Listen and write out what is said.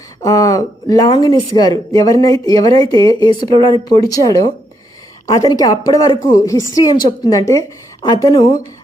లాంగినస్ గారు ఎవరైతే యేసుప్రభువారిని పొడిచాడో అతనికి అప్పటి వరకు హిస్టరీ ఏం చెప్తుందంటే అతను